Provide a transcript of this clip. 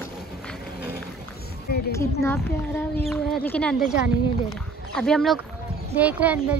कितना प्यारा व्यू है, लेकिन अंदर जाने नहीं दे रहा। अभी हम लोग देख रहे हैं अंदर।